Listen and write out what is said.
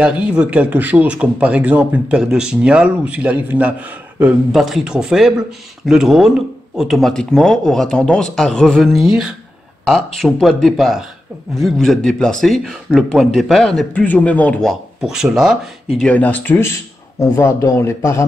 Arrive quelque chose comme par exemple une perte de signal ou s'il arrive une batterie trop faible, le drone automatiquement aura tendance à revenir à son point de départ. Vu que vous êtes déplacé, le point de départ n'est plus au même endroit. Pour cela, il y a une astuce. On va dans les paramètres.